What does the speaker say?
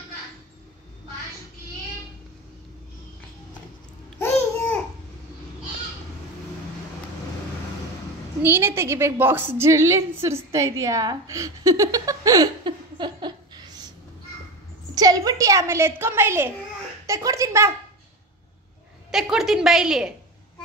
ನೀನೇ ತೆಗಿಬೇಕು ಬಾಕ್ಸ್, ಜಳ್ಳಿ ಸುರಿಸ್ತಾ ಇದೀಯಾ? ಚೆಲ್ಬಿಟ್ಟಿ ಆಮೇಲೆ ಎತ್ಕೊಂಬ ಇಲ್ಲಿ, ತೆಕ್ಕೊಡ್ತೀನಿ ಬಾ, ತೆಕ್ಕೊಡ್ತೀನಿ ಬಾ ಇಲ್ಲಿ.